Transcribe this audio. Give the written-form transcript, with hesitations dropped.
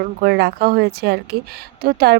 করে রাখা হয়েছে আর কি। তো তার।